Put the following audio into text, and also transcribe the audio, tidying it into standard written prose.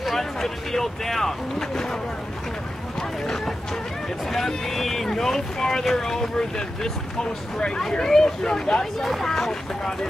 Front's gonna kneel down. It's gonna be no farther over than this post right here. So if you're on that side of the post, you're not in.